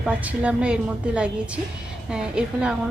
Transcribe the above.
পাচ্ছিলাম না, এর মধ্যে লাগিয়েছি। এর ফলে আঙুর।